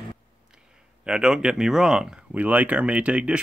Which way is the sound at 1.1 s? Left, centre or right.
Centre.